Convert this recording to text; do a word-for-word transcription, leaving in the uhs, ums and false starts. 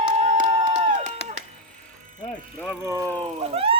Brawo!